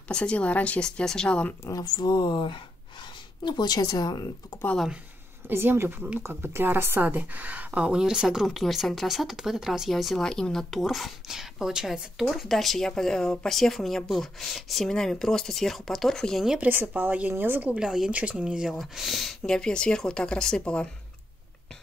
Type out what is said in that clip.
Посадила раньше, если я сажала в, ну, получается, покупала землю, ну, как бы для рассады, универсальный грунт, универсальный рассады. В этот раз я взяла именно торф. Получается, торф. Дальше посев у меня был семенами просто сверху по торфу. Я не присыпала, я не заглубляла, я ничего с ним не делала. Я сверху так рассыпала.